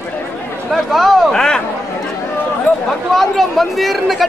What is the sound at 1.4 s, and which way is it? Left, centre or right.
Speech, centre.